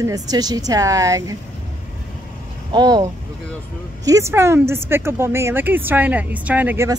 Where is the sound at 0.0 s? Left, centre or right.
Centre.